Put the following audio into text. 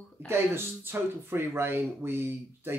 He gave us total free rein. They